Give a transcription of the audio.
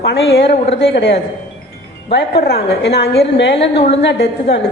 பனை ஏற விடுறதே கிடையாது, பயப்படுறாங்க. ஏன்னா அங்கேருந்து மேலேருந்து விழுந்தா டெத்து தான்.